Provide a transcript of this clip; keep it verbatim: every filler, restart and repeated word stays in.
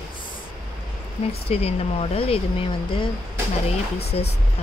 Next இது இந்த model. இதுவுமே வந்து நிறைய பீசஸ்.